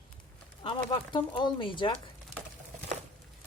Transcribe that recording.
Ama baktım olmayacak.